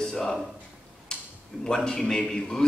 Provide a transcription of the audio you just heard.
One team may be losing.